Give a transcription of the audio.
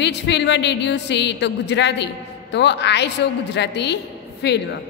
Which film did you see? તો ગુજરાતી, તો I saw Gujarati film.